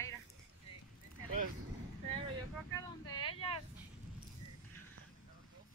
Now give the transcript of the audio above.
Pues. Pero yo creo que donde ellas.